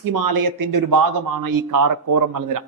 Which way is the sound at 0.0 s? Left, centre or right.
Right.